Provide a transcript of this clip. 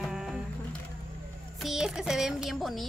Sí, es que se ven bien bonitos.